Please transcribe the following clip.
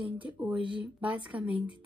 Gente, hoje, basicamente,